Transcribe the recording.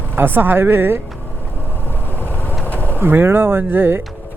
असा हायवे मिळणं म्हणजे.